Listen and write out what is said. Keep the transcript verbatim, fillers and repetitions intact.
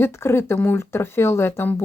Відкритим ультрафіолетом.